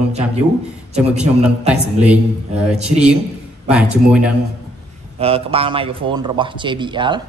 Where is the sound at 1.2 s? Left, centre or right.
Centre.